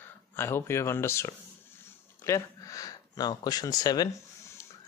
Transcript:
I hope you have understood. Clear? Now question 7.